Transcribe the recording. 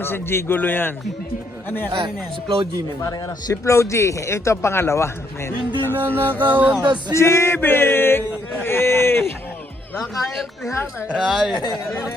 Si Gigolo yan. Ano yan? Kanina yan? Si Claude G, man. Si Flo G, ito pangalawa. Men. Hindi na naka-Honda Civic! Eh. Naka-L300. Ay.